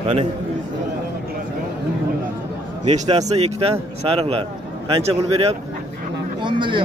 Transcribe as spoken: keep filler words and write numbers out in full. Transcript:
Qani? Nechtasi? Ikkita sariqlar. Qancha pul beryapti? o'n million.